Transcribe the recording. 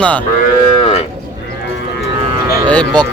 না। এই।